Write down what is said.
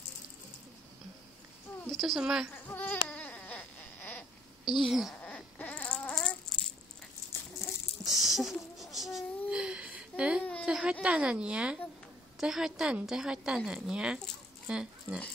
你在做什么？嗯，在坏蛋啊你啊！在坏蛋，在坏蛋啊你啊！嗯，那。